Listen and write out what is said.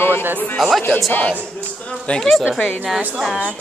I like that tie. Thank you, sir. It's a pretty nice tie.